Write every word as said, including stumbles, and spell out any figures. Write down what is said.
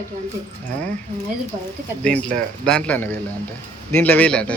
అంతే. ఆ? ఐదు రూపాయలు అయితే పెద్ద. దీంట్లో దాంట్లోనే వేలే అంటే దీంట్లో వేలే.